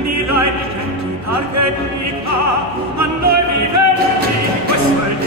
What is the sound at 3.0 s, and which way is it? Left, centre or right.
Music, right.